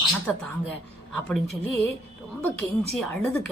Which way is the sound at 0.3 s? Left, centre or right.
Centre.